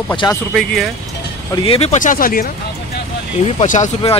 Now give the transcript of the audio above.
50 रुपये की है और ये भी 50 वाली है ना? ये भी 50 रुपये.